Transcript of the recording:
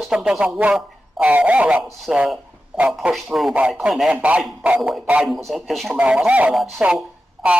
Doesn't work. All of that was pushed through by Clinton and Biden, by the way. Biden was instrumental in all of that. So.